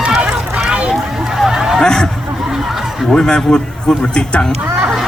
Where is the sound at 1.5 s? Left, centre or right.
Centre.